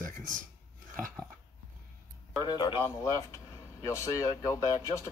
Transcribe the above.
Seconds. On the left, you'll see it go back just a